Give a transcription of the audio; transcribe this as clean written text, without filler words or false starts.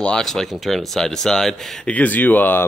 Lock so I can turn it side to side. It gives you